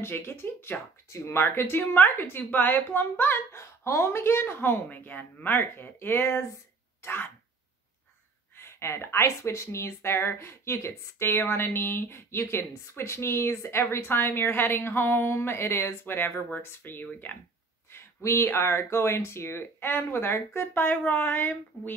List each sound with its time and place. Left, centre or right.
0.0 s speech: left
8.5 s speech: left
17.9 s speech: left